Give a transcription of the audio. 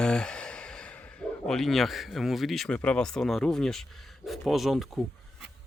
O liniach mówiliśmy, prawa strona również w porządku.